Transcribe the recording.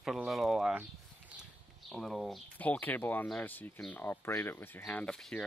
Put a little pull cable on there so you can operate it with your hand up here.